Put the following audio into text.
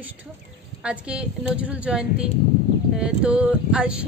আজকে নজরুল জয়ন্তী, তো আর।